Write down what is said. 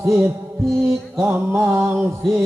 สิทธิกัมมัง สิ